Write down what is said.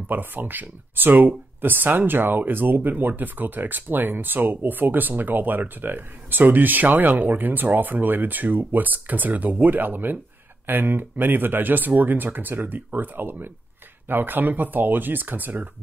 But a function. So the Sanjiao is a little bit more difficult to explain, so we'll focus on the gallbladder today. So these Shaoyang organs are often related to what's considered the wood element, and many of the digestive organs are considered the earth element. Now, a common pathology is considered